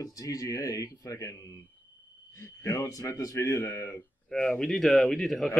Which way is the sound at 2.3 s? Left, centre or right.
Left.